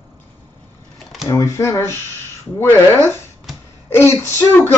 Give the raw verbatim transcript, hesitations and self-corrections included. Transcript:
And we finish with a two